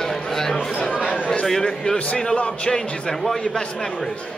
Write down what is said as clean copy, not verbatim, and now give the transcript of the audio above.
So you'll have seen a lot of changes then. What are your best memories?